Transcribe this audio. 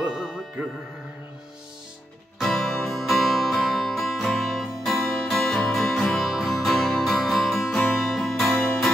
Fuckers.